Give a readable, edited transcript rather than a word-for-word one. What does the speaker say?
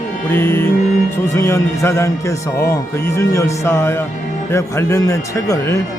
우리 조승현 이사장님께서 그 이준 열사에 관련된 책을